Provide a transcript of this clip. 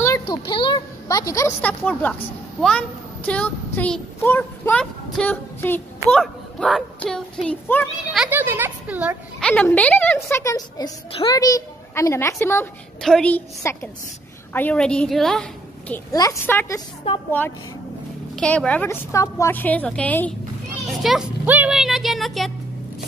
To pillar, but you gotta step 4 blocks. 1, 2, 3, 4, 1, 2, 3, 4, 1, 2, 3, 4, until the next pillar. And the minimum seconds is 30. I mean the maximum 30 seconds. Are you ready, Jula? Okay, let's start the stopwatch. Okay, wherever the stopwatch is, okay? It's just, wait, wait, not yet, not yet.